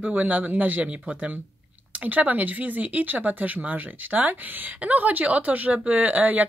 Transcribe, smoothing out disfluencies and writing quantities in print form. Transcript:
Były na ziemi potem. I trzeba mieć wizję i trzeba też marzyć, tak? No chodzi o to, żeby jak